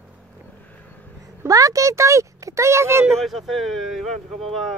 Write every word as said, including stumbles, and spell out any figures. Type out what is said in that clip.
Va, que estoy, que estoy haciendo. Bueno, ¿qué vais a hacer, Iván? ¿Cómo va?